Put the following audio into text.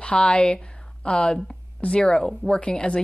Pi 0 working as a